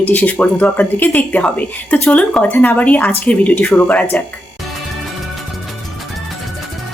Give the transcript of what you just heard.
শেষ পর্যন্ত আপনাদেরকে দেখতে হবে। তো চলুন কথা না বাড়িয়ে আজকের ভিডিওটি শুরু করা যাক।